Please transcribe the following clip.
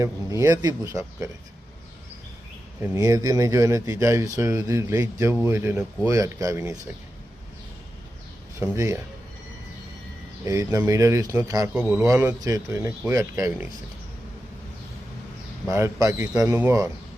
નિયતિ push-up કરે છે. એ નિયતિને જો એને ત્રીજા વિશ્વ સુધી લઈ જ જવું હોય તો એને કોઈ અટકાવી નહીં શકે, સમજી ગયા? એ રીતના મિડલ ઇસ્ટનો ખારકો બોલવાનો જ છે, તો એને કોઈ અટકાવી નહીં શકે. ભારત પાકિસ્તાનનું વોર.